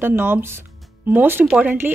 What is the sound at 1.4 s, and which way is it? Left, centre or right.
Speech, centre.